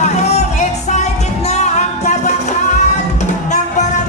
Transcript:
Excited na ang kabataan ng barangay.